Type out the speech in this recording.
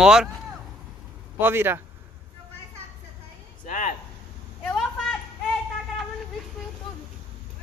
Moro. Pode virar. Meu pai sabe que você tá aí? Sabe. Eu vou fazer. Ele tá gravando vídeo pro YouTube.